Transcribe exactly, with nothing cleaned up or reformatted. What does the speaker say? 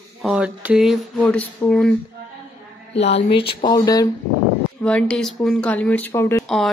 और three four spoon लाल मिर्च powder, one teaspoon काली मिर्च पाउडर और।